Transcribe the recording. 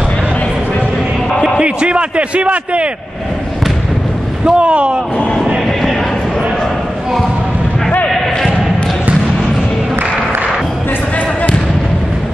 Sì, sì, Walter, sì, Walter! No!